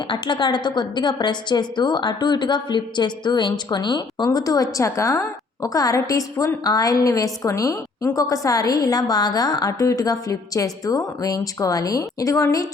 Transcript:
అట్లకాడతో కొద్దిగా ప్రెస్ చేస్తూ అటు ఇటుగా ఫ్లిప్ చేస్తూ వేయించుకొని పొంగుతూ వచ్చాక ఒక అర టీ స్పూన్ ఆయిల్ని వేసుకొని ఇంకొకసారి ఇలా బాగా అటు ఇటుగా ఫ్లిప్ చేస్తూ వేయించుకోవాలి. ఇదిగోండి.